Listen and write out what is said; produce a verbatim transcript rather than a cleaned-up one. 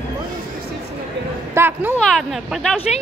Можно спуститься на первый. Так, ну ладно, продолжение.